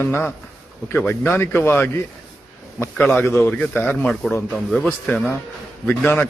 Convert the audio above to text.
Okay, ವೈಜ್ಞಾನಿಕವಾಗಿ ಮಕ್ಕಳಾಗದವರಿಗೆ ತಯಾರು ಮಾಡಿಕೊಡುವಂಥ ಒಂದು ವ್ಯವಸ್ಥೆಯನ್ನ ವಿಜ್ಞಾನ.